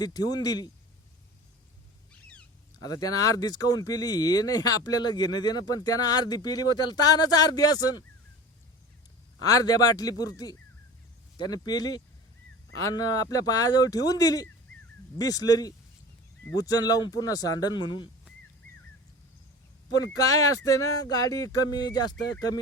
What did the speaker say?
ठेवून दिली. आता त्यांना अर्धीच काऊन पेली हे नाही आपल्याला घेणं देणं, पण त्यांना अर्धी पेली व त्याला तानच अर्धी असन, अर्ध्या बाटली पुरती त्याने पेली आणि आपल्या पायाजवळ ठेवून दिली बिसलरी बुचन लावून पुन्हा सांडण म्हणून. पण काय असते ना, गाडी कमी जास्त कमी.